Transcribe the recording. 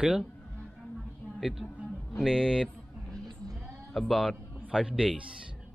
It need about 5 days.